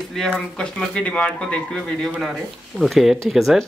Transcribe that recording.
इसलिए हम कस्टमर की डिमांड को देखते हुए वीडियो बना रहे हैं। ओके ठीक है सर।